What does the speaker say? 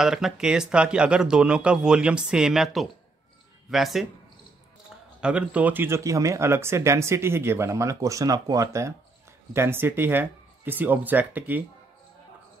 रखना केस था कि अगर दोनों का वॉल्यूम सेम है तो। वैसे अगर दो चीज़ों की हमें अलग से डेंसिटी ही गिवन है, मान लो क्वेश्चन आपको आता है डेंसिटी है किसी ऑब्जेक्ट की।